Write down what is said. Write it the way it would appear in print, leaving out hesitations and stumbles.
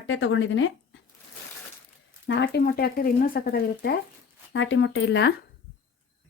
ಮೊಟ್ಟೆ ತೊಗೊಂಡಿದ್ದೀನಿ. ನಾಟಿ ಮೊಟ್ಟೆ ಹಾಕಿದ್ರೆ ಇನ್ನೂ ಸಖತ್ತಾಗಿರುತ್ತೆ. ನಾಟಿ ಮೊಟ್ಟೆ ಇಲ್ಲ.